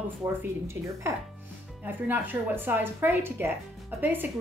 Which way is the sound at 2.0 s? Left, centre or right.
Right.